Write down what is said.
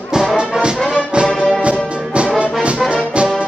(no speech)